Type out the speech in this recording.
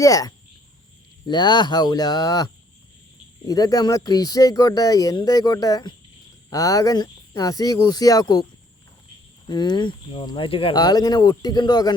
ലാ ഹൗലാ. ഇതൊക്കെ നമ്മളെ കൃഷി ആയിക്കോട്ടെ എന്തായിക്കോട്ടെ ആകെ നസി കുസിയാക്കും. ആളിങ്ങനെ ഒട്ടിക്കൊണ്ട് നോക്കണ്ട.